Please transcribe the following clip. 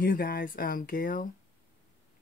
You guys, Gail.